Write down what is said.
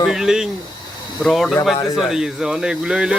Building রডের মধ্যে চলে গেছে, মানে এগুলো হইলো।